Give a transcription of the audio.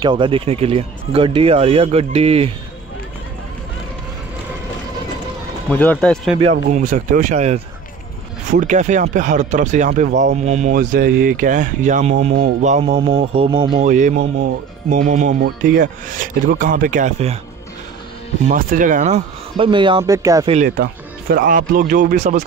क्या होगा देखने के लिए। गड्डी आ रही है, गड्डी। मुझे लगता है इसमें भी आप घूम सकते हो शायद। फूड कैफ़े यहाँ पे हर तरफ से, यहाँ पे वाव मोमोज है, ये क्या है, या मोमो, वाव मोमो, हो मोमो, ये मोमो, मोमो मोमो, ठीक है। ये देखो कहाँ पे कैफ़े है, मस्त जगह है ना भाई। मैं यहाँ पे कैफ़े लेता, फिर आप लोग जो भी सब।